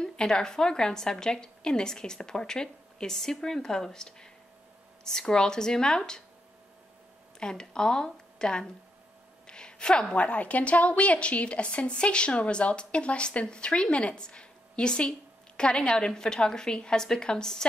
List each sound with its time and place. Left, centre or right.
0.0 s a woman's voice: centre
7.3 s a woman's voice: centre